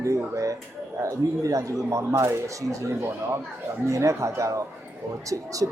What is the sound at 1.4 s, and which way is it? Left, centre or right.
A man's voice, right.